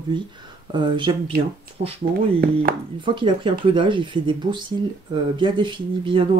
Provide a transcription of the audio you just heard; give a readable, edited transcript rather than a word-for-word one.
J'aime bien, franchement. Une fois qu'il a pris un peu d'âge, il fait des beaux cils bien définis, bien noirs.